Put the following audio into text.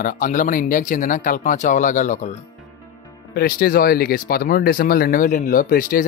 అందులో మన ఇండియాకి చెందిన కల్పనా చావ్లా గారు ఒకళ్ళు. Prestige oil leakage 13 December 2002లో prestige.